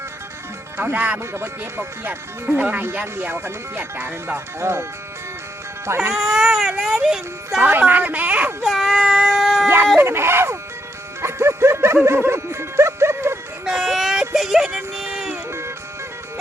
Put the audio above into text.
เขาด่ามึงก็บ่เจ็บบ่เครียด มึงแต่ไห้อย่างเดียว คันมึงเครียดกะ แม่นบ่ เออ ปล่อยมัน แม่และดิน ปล่อยมันนะแม่ แม่ ยันมันนะแม่ แม่ใจเย็นอันนี้ แม